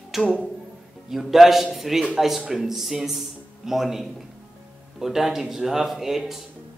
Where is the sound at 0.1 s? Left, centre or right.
Centre.